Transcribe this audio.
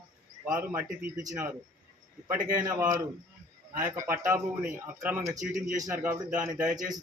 వారు మట్టి తీపిచ్చినారు. ఇప్పటికైనా వారు నా యొక్క పట్టా భూమిని అక్రమంగా చీటింగ్ చేసినారు కాబట్టి దాన్ని దయచేసి.